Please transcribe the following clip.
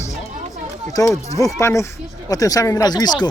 I to dwóch panów o tym samym nazwisku.